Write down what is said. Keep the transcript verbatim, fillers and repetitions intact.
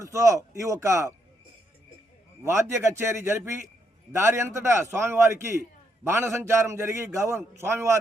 తో ఈ యొక్క వాద్య కచేరీ జరిపి దారి అంతటా స్వామివారికి బాణసంచారం జరిగి గవ స్వామివారి.